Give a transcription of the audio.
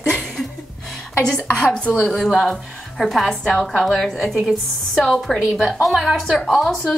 I just absolutely love her pastel colors. I think it's so pretty, but oh my gosh, they're all so